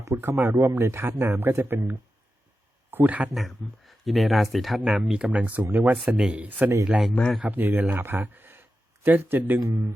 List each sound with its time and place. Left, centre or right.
0.2 s speech: right
3.3 s speech: centre
5.6 s speech: right
6.1 s speech: centre
7.4 s speech: right
9.6 s speech: right